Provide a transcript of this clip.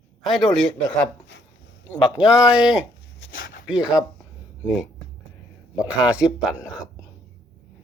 ไฮดรอลิกนะครับ บักใหญ่ พี่ครับ นี่ บัก50 ตันนะครับ